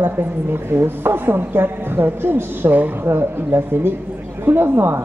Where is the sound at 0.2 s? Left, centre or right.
Right.